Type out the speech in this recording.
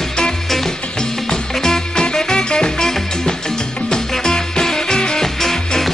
(no speech)